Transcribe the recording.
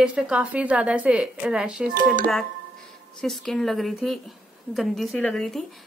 Face पे काफी ज्यादा ऐसे रैशेज से ब्लैक सी स्किन लग रही थी, गंदी सी लग रही थी।